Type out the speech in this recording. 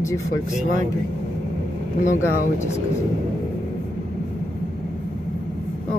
Volkswagen. Много Audi, сказал.